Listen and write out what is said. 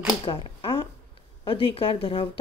અધિકાર. આ અધિકાર ધરાવતા.